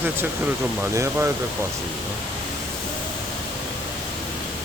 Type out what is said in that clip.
체크를 좀 많이 해봐야 될 것 같습니다.